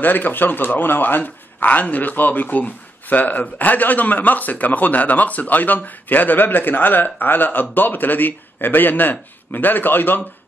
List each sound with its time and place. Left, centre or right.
0.0 s a man's voice: left